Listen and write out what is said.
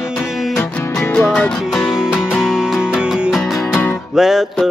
QRT. Let the